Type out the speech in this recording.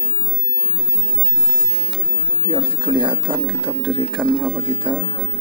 Biar kelihatan kita berdirikan apa kita.